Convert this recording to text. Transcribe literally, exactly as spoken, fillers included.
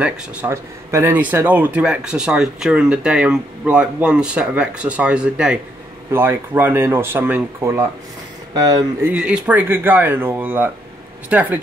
Exercise. But then he said, oh, do exercise during the day and like one set of exercise a day, like running or something, or like, um, he's, he's a pretty good guy and all that. He's definitely